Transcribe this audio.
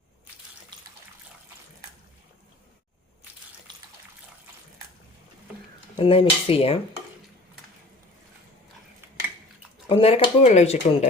നന്നായി മിക്സ് ചെയ്യാം. 1.5 കപ്പ് വെള്ളം ഒഴിച്ചിട്ടുണ്ട്.